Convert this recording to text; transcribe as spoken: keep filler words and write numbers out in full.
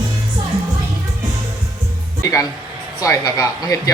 ที่กันซอยแล้วก็มาเฮ็ดแจ่ว